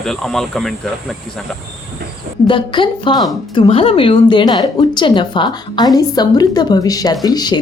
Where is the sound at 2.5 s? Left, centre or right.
Centre.